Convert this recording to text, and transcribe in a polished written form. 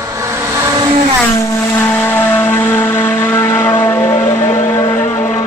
(no speech)